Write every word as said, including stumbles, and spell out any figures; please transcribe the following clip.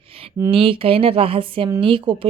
నీకైన రహస్యం నీకు ఉపయోగ.